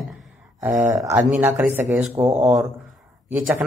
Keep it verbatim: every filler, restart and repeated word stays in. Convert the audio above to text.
आदमी ना खरीद सके इसको। और ये चखना।